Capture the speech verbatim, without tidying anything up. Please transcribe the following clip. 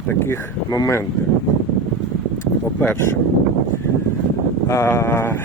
Таких моменти. По-перше, а,